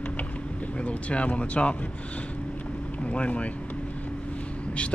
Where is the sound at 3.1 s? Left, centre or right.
Left.